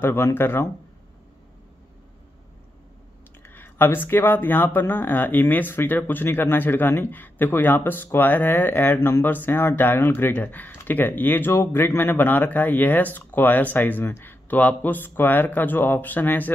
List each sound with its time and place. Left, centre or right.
0.0 s speech: left
3.4 s speech: left